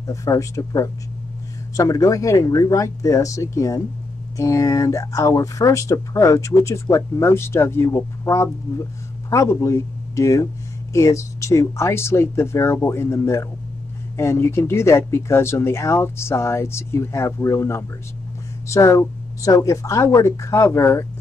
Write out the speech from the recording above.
The first approach. So I'm going to go ahead and rewrite this again. And our first approach, which is what most of you will probably do, is to isolate the variable in the middle. And you can do that because on the outsides you have real numbers. So if I were to cover